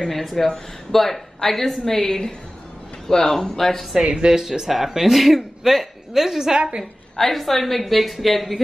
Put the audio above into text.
Minutes ago, but I just made, well, let's just say this just happened. This just happened. I just started to make baked spaghetti because